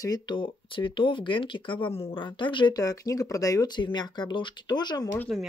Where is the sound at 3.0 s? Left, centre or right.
Left.